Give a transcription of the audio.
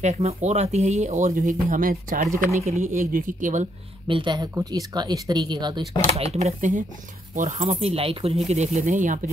Pack में और आती है ये, और जो है कि हमें चार्ज करने के लिए एक जो है कि केबल मिलता है कुछ इसका इस तरीके का। तो इसको साइड में रखते हैं और हम अपनी लाइट को जो है कि देख लेते हैं। यहाँ पे।